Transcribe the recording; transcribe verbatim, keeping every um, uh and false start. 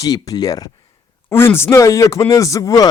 Тіплер. Він знає, як мене звати.